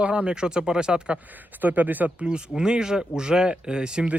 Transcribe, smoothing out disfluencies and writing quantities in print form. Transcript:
якщо це поросятка 150+, униже уже 70.